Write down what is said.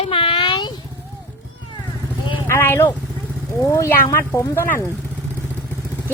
ไหม อะไรลูก โอ้ยางมัดผมตัวนั้น